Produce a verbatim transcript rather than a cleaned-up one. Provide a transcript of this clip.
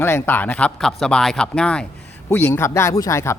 อะไรต่างๆนะครับ ขับสบายขับง่าย ผู้หญิงขับได้ผู้ชายขับ